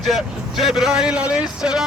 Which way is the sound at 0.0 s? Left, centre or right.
Centre.